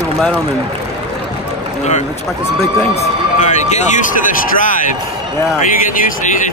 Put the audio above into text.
Momentum and expecting some big things. All right, get used to this drive. Yeah. Are you getting used to it?